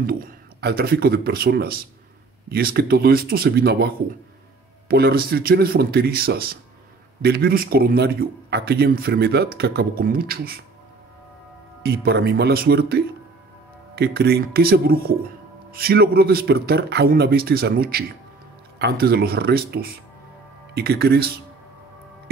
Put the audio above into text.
Al tráfico de personas. Y es que todo esto se vino abajo por las restricciones fronterizas del virus coronario, aquella enfermedad que acabó con muchos. Y para mi mala suerte, ¿qué creen que ese brujo sí logró despertar a una bestia esa noche, antes de los arrestos? ¿Y qué crees?